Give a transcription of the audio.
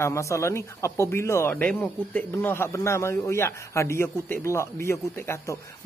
Masalah ni apabilo demo kutik bendo hak benar mari oyak, dio kutik belok, dio kutik katok.